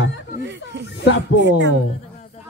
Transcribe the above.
Sapo.